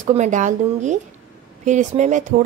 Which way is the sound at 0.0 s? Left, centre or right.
Right.